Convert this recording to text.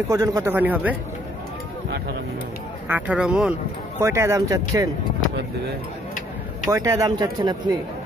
ওজন কতখানি হবে? 18 মণ। কয়টা দাম চাচ্ছেন? কয়টা দাম চাচ্ছেন আপনি?